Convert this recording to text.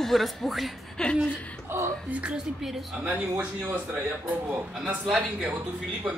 Губы распухли. Здесь красный перец. Она не очень острая, я пробовал. Она слабенькая, вот у Филиппа.